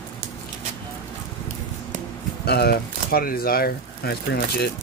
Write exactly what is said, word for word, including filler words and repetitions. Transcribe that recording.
Uh, Pot of Desire. That's pretty much it.